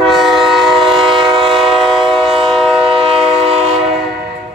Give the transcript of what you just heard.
(no speech)